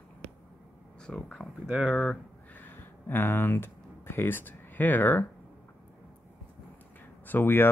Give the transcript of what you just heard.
So copy there and paste here. So we have